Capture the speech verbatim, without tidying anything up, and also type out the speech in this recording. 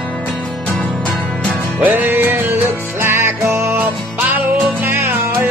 Well, it looks like a bottle now.